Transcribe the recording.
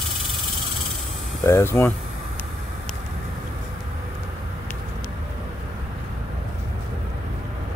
Last one.